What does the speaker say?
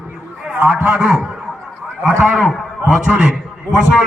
18 18 বছরের বছর।